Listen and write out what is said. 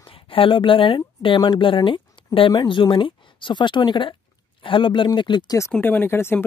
Halo blur and diamond blur అని, diamond Zoom అని. So first one ఇక్కడ hello blur మీద క్లిక్ చేసుకుంటే మనకి ఇక్కడ సింపుల్.